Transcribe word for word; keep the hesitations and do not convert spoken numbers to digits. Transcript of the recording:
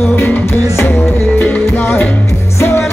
They say, so.